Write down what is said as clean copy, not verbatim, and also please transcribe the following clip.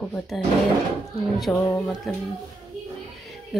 को पता है जो मतलब।